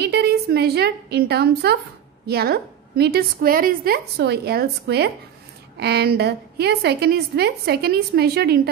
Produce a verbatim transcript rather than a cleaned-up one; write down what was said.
Meter is measured in terms of L, meter square is there, so L square, and uh, here second is there, second is measured in